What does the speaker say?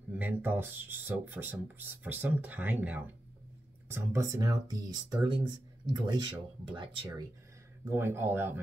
Menthol soap for some time now. So I'm busting out the Stirling's Glacial Black Cherry. Going all out, my